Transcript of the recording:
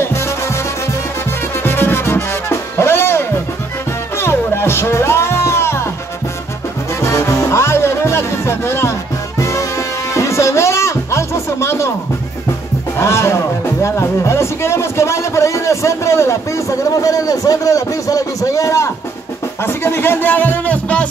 ¡Órale! ¡Pura chulada! ¡Ay, viene la quinceañera! ¡Quinceañera, alza su mano! Ay, ya la vi. Ahora sí queremos que baile por ahí en el centro de la pista. Queremos ver en el centro de la pista la quinceañera. Así que mi gente, hagan un espacio.